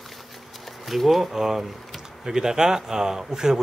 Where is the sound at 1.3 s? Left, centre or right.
Centre.